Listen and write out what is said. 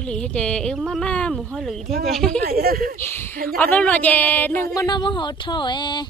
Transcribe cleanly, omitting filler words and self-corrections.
Lì hết chị yêu mama một hơi lì thế chị. Ở bên rồi chị nâng món nó mới họ thôi.